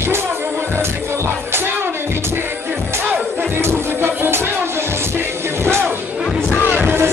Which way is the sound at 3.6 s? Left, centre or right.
Right.